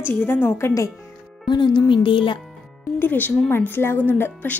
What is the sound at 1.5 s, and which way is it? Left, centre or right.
Speech, left.